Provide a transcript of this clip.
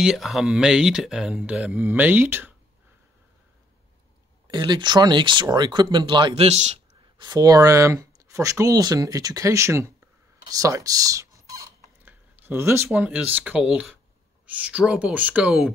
Are made and made electronics or equipment like this for schools and education sites. So this one is called Stroboscope.